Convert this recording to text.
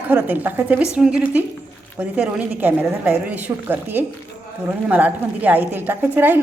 खरं तेल टाकायचं विसरून गेली होती, पण इथे रोहिणीने कॅमेरा धरला आहे, रोहिणी शूट करते. तर रोहिणीने मला आठवण दिली, आई तेल टाकायचं राहिलं.